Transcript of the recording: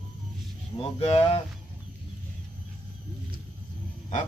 Semoga.